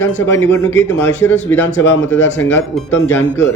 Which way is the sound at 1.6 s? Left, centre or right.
Left.